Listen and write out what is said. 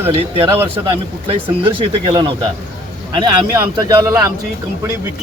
झाली, 13 वर्षात आम्ही कुठलाही संघर्ष इथे केला नव्हता आणि आम्ही आमच्या ज्या वेळेला आमची कंपनी विकली.